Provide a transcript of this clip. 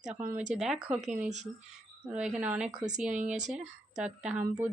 তখন বলছে দেখো কিনেছি। ও এখানে অনেক খুশি হয়ে গেছে। তো একটা হাম্পু।